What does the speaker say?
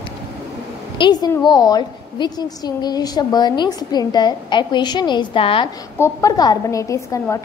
Is involved which extinguishes a burning splinter. Equation is that copper carbonate is converted.